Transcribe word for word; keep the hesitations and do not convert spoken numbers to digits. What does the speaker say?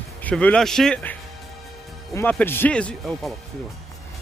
Cheveux lâchés. On m'appelle Jésus. Oh pardon, excusez-moi.